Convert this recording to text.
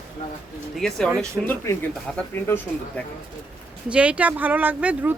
ঠিক আছে, অনেক সুন্দর প্রিন্ট কিন্তু, হাতার প্রিন্টটাও সুন্দর দেখেন। যেইটা ভালো লাগবে দ্রুত।